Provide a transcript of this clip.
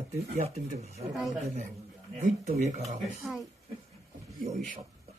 やってみてください。これでね、ぐいっと上から押す。はい。よいしょ。